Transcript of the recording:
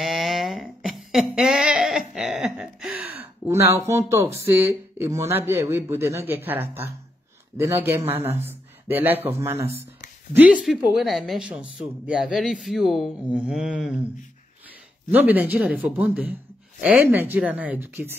Una come talk say a monabia wey but they not get character, they not get manners, they lack of manners. These people when I mention so, they are very few. No be Nigeria they for born there. Nigeria now educate.